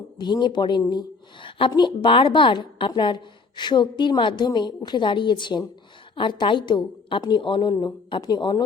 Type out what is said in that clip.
ভেঙে পড়েননি। আপনি বারবার আপনার শক্তির মাধ্যমে উঠে দাঁড়িয়েছেন, আর তাই তো আপনি অনন্য। আপনি অন্য।